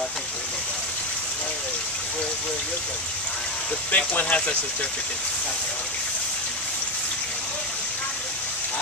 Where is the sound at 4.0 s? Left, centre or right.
Left.